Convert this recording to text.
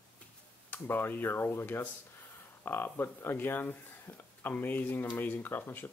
About a year old, I guess. But again, amazing, amazing craftsmanship.